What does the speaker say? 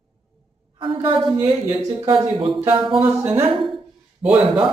한 가지의 예측하지 못한 보너스는 뭐가 된다?